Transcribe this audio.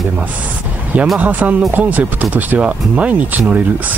出ます。ヤマハさんのコンセプトとしては、毎日乗れる。